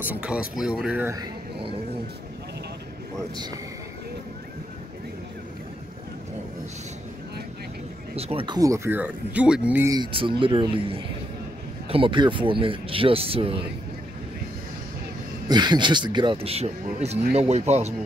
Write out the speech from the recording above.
Some cosplay over there. I don't know, but it's quite cool up here. You would need to literally come up here for a minute just to get out the ship, bro. There's no way possible.